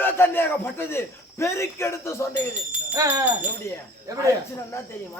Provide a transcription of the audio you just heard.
தண்ணியாகப்பட்டது பெருக்கெடுத்து சொன்னது. எப்படி? எப்படி? தெரியுமா?